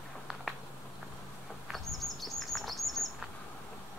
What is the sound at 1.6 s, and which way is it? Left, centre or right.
Chirp, centre.